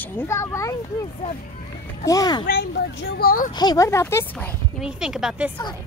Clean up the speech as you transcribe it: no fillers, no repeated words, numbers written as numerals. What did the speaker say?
Got one piece of rainbow jewel. Hey, what about this way? What do you think about this way?